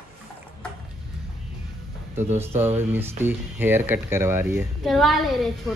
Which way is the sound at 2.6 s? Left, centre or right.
Centre.